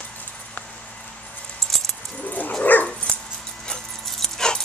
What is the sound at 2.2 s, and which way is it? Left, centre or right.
Bow-wow, left.